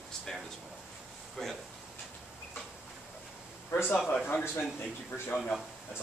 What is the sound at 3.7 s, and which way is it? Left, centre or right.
Speech, left.